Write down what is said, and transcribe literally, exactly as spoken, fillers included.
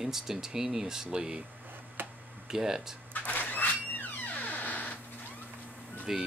Instantaneously get the